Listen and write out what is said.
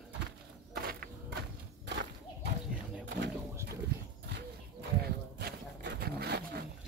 Damn, that window was dirty. Yeah, it was. I got it.